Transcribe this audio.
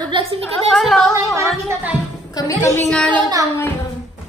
Vlog si Mika dahil sa para kita tayo. Kami-kami nga lang po ngayon.